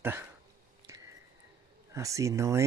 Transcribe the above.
Así no es.